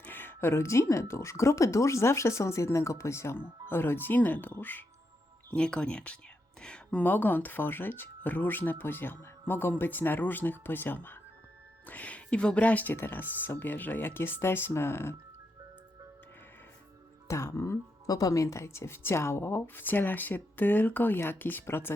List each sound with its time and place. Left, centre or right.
0.0 s speech: left
5.5 s speech: centre
7.0 s a woman's voice: left
17.2 s a woman's voice: left